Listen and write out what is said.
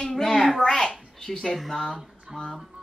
Room you were at. She said, Mom, Mom.